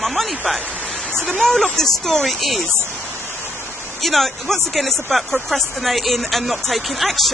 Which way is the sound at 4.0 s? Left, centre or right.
Centre.